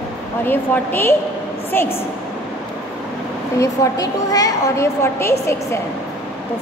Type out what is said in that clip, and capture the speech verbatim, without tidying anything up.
और ये forty six. तो ये फोर्टी टू है और ये फोर्टी सिक्स है। तो।